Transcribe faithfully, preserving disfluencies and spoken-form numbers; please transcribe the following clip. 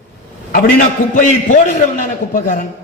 அப்படின்னா குப்பையை போடுகிறவன் தானே குப்பைக்காரன்.